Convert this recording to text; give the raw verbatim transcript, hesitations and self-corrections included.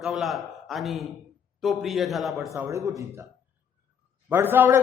फडकावला आणि तो प्रिय झाला भडसावळे गुरुजींचा. भडसावळे.